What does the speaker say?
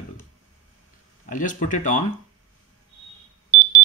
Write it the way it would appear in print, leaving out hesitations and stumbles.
I'll just put it on.